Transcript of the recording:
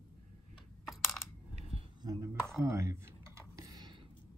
And number 5.